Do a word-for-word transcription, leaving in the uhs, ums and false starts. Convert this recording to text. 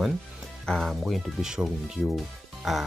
I'm going to be showing you uh,